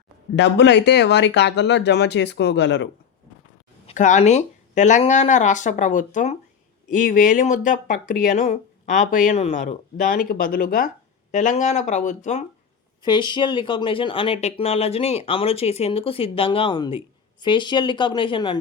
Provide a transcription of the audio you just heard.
డబ్బులు అయితే వారి ఖాతాల్లో జమ చేసుకోగలరు. కానీ తెలంగాణ రాష్ట్ర ప్రభుత్వం ఈ వేలిముద్ర ప్రక్రియను ఆపేయనున్నారు. దానికి బదులుగా తెలంగాణ ప్రభుత్వం ఫేషియల్ రికగ్నిషన్ అనే టెక్నాలజీని అమలు చేసేందుకు సిద్ధంగా ఉంది. Facial recognition.